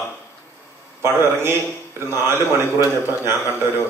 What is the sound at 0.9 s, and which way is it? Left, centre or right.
Speech, right.